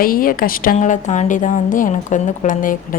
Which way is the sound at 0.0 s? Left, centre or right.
Left.